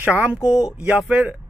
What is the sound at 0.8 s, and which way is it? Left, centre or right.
Speech, right.